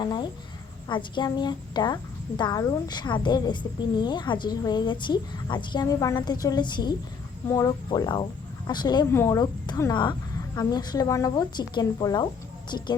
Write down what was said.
জানাই। আজকে আমি একটা দারুণ স্বাদের রেসিপি নিয়ে হাজির হয়ে গেছি। আজকে আমি বানাতে চলেছি মোরগ পোলাও। আসলে মোরগ তো না, আমি আসলে বানাবো চিকেন পোলাও। চিকেন।